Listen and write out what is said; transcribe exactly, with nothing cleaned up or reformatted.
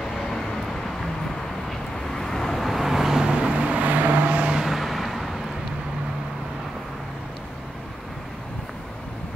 (no speech)